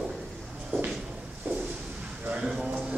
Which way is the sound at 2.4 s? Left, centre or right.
Centre.